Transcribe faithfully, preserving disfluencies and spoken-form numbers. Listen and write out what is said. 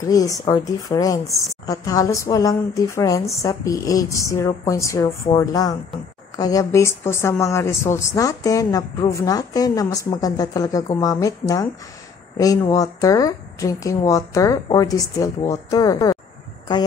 Decrease or difference. At halos walang difference sa P H, zero point zero four lang. Kaya based po sa mga results natin, na-prove natin na mas maganda talaga gumamit ng rainwater, drinking water, or distilled water. Kaya